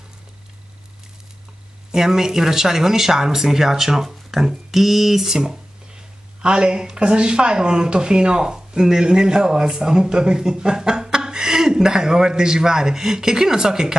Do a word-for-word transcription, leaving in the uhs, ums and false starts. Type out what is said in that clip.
E a me i bracciali con i charms mi piacciono tantissimo. Ale, cosa ci fai con un topino nel, nella cosa? Un topino. Dai, vuoi partecipare? Che qui non so che.